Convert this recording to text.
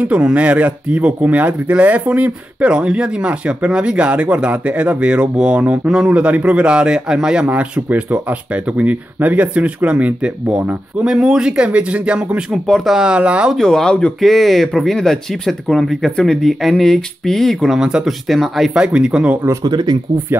Non è reattivo come altri telefoni, però in linea di massima per navigare, guardate, è davvero buono. Non ho nulla da rimproverare al Maya Max su questo aspetto, quindi navigazione sicuramente buona. Come musica invece sentiamo come si comporta l'audio, audio che proviene dal chipset con l'amplificazione di NXP con avanzato sistema hi-fi, quindi quando lo ascolterete in cuffia.